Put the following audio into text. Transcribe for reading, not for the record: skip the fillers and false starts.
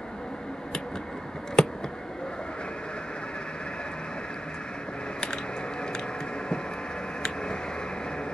(no speech)